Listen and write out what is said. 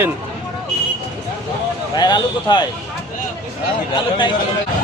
ভাইয়ের আলু কোথায়?